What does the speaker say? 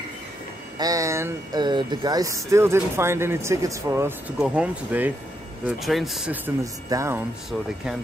And the guys still didn't find any tickets for us to go home today. The train system is down, so they can't.